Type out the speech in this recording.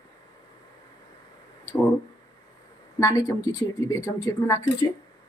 થોડું નાની ચમચી છે એટલી, 2 ચમચી એટલું નાખ્યું છે.